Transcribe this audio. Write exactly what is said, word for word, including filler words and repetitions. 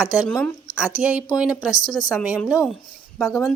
అధర్మం అతి అయిపోయిన ప్రస్తుత సమయంలో భగవంతుడు.